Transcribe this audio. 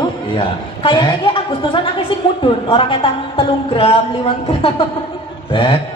Iya. Kayaknya ki Agustusan akeh sing mudun, ora ketang 3 gram, 5 gram. Bet.